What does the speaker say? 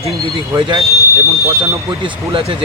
যদি হয়ে যায় এবং 95টি স্কুল আছে।